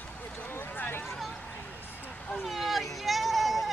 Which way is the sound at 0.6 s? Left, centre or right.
Left.